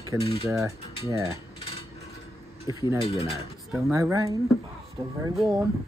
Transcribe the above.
And yeah, if you know, you know. Still no rain, still very warm.